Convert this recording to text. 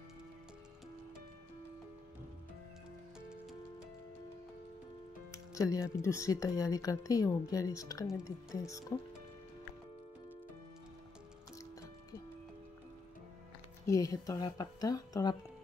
चलिए अभी दूसरी तैयारी करते हैं। ये हो गया, रेस्ट करने देते हैं इसको। ये है तोड़ा पत्ता, तोड़ा।